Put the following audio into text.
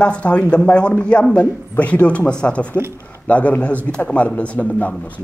ፍትሐዊ እንደማይሆንም እያመን በሂደቱ መሳተፍ ግን ለሀገር ለሕዝብ ይጠቅማል ብለን ስለምናምን ነው።